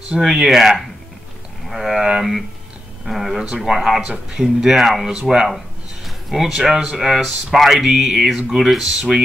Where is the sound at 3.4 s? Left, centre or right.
Centre.